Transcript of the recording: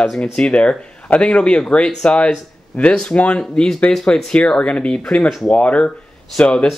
As you can see there. I think it'll be a great size. This one, these base plates here are going to be pretty much water. So this